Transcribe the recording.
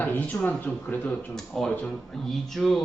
2주만 좀 그래도 좀 요즘 2주.